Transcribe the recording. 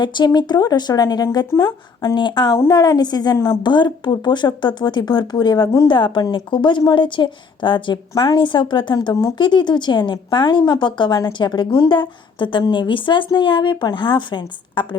છે મિત્રો રસોડાની રંગતમાં. અને આ ઉનાળાની સિઝનમાં ભરપૂર પોષક તત્વોથી ભરપૂર એવા ગુંદા આપણને ખૂબ જ મળે છે. તો આજે પાણી સૌપ્રથમ તો મૂકી દીધું છે અને પાણીમાં પકવવાના છે આપણે ગુંદા. તો તમને વિશ્વાસ નહીં આવે, પણ હા ફ્રેન્ડ્સ, આપણે